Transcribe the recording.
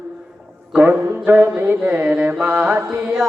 কোন জমিনের মাটি।